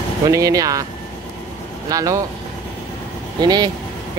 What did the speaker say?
Kuning ini ya. Lalu ini.